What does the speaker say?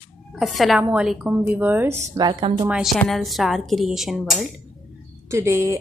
Assalamu alaikum viewers, welcome to my channel Israr Creation World. Today